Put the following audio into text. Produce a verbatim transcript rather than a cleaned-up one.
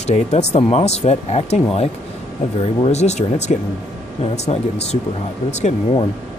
State. That's the MOSFET acting like a variable resistor, and it's getting, you know, it's not getting super hot, but it's getting warm.